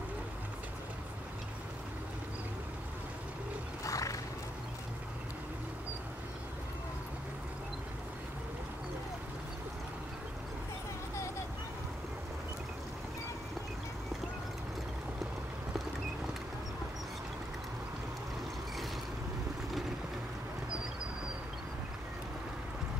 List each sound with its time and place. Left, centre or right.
3.8 s horse: left